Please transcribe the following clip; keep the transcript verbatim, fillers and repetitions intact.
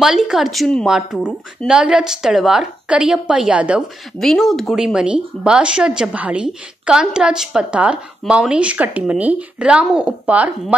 Mallikarjun Maturu, Nagaraj Talawar, Kariyappa Yadav, Vinod Gudimani, Basha Jabali, Kantharaj Patar, Mounesh Kattimani, Ramu Uppar.